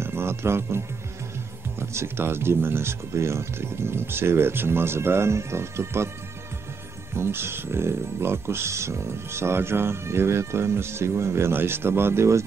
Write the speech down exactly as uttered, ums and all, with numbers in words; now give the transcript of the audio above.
Ātrāk un par cik tās ģimenes, kur bija tik sievietes un mazi bērni, tās turpat mums blakus sādžā ievietoja, mēs dzīvojam vienā istabā divas.